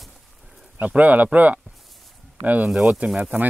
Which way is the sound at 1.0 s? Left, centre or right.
Right.